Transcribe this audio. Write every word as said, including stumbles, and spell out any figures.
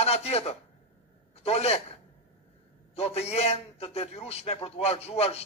Ana tjetër, këto lekë do të jenë të detyrueshme për t'u harxhuar.